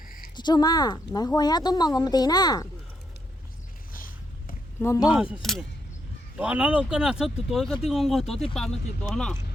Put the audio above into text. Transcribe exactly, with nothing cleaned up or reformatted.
Chú mà, mày hồi á tôi mong một tí nè. Mong bông. Đó nó lo cái nào sao tụi tôi cái tiếng ngon tôi thì ba nó chỉ đó nó.